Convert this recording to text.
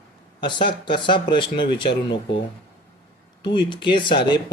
असा कसा प्रश्न विचारू नको? तू इतके सारे.